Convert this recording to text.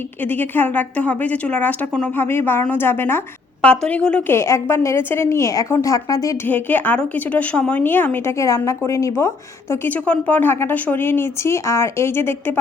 এদিকে খেয়াল রাখতে হবে যে চুলার আঁচটা কোনোভাবেই বাড়ানো যাবে না। পাতুরিগুলোকে একবার নেড়েচেড়ে নিয়ে এখন ঢাকনা দিয়ে ঢেকে আরও কিছুটা সময় নিয়ে আমি এটাকে রান্না করে নিব। তো কিছুক্ষণ পর ঢাকনাটা সরিয়ে নিচ্ছি। আর এই যে দেখতে